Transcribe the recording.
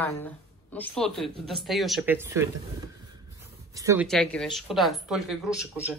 Ну что ты достаешь опять все это? Все вытягиваешь. Куда? Столько игрушек уже.